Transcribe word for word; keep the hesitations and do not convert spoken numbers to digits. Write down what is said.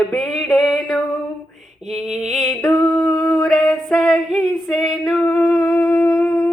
ಬಿಡೆನು, ಈ ದೂರ ಸಹಿಸೆನು.